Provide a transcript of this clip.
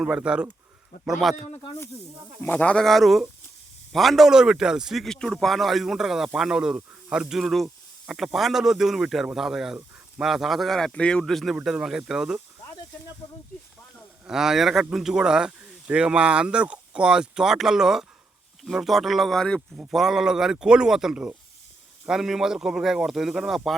పెడతారు. మరి మా తాతగారు పాండవులు పెట్టారు. శ్రీకృష్ణుడు పాండవ ఐదు ఉంటారు కదా పాండవులు, అర్జునుడు, అట్లా పాండవులు దేవుని పెట్టారు మా తాతగారు. మా తాతగారు అట్లా ఏ ఉద్దేశంతో పెట్టారు మాకైతే తెలియదు. వెనకటి నుంచి కూడా ఇక మా అందరు తోటలలో, మిరప తోటల్లో కానీ పొలాలలో కానీ కోళ్ళు పోతుంటారు. కానీ మేము మాత్రం కొబ్బరికాయ కొడతాం. ఎందుకంటే మా.